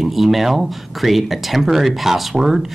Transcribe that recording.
Email, create a temporary password.